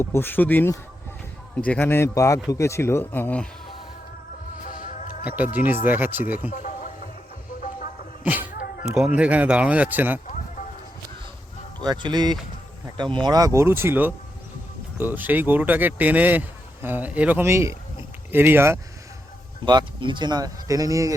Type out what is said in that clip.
পরশু দিন যেখানে বাঘ ঢুকেছিল, একটা জিনিস দেখাচ্ছি, দেখুন। গন্ধে এখানে দাঁড়ানো যাচ্ছে না। তো অ্যাকচুয়ালি একটা মরা গরু ছিল, তো সেই গরুটাকে টেনে এরকমই এরিয়া বাঘ নিচে না টেনে নিয়ে।